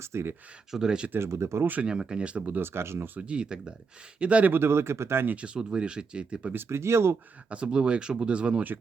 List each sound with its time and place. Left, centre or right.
0.0 s speech: right
0.7 s speech: centre
1.1 s speech: right
1.9 s speech: centre
2.6 s speech: right
3.2 s speech: right
4.2 s speech: right
4.5 s speech: right
5.5 s speech: right
6.5 s speech: right
7.5 s speech: right